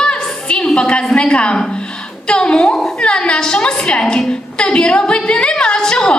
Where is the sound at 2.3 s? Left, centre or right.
Centre.